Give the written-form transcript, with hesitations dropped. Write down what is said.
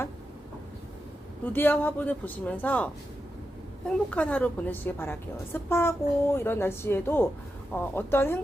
루디아 화분을 보시면서 행복한 하루 보내시길 바랄게요. 습하고 이런 날씨에도 어떤